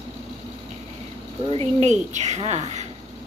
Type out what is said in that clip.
Pretty neat, huh?